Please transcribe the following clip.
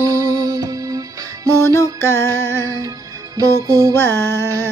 ものか、僕は。